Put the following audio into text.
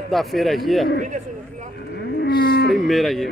Da feira aqui, ó. Primeira aqui.